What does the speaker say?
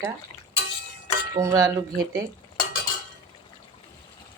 কুমড়ো আলু ঘেটে।